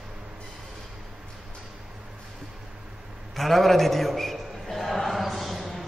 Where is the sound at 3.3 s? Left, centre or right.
Centre.